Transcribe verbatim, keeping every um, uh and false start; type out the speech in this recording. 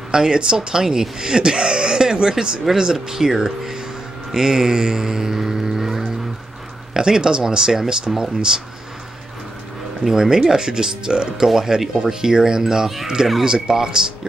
I mean, it's so tiny. Where does, where does it appear? Mm. I think it does want to say I missed the mountains. Anyway, maybe I should just uh, go ahead over here and uh, get a music box.